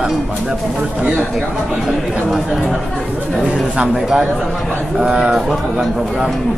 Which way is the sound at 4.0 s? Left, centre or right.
Centre.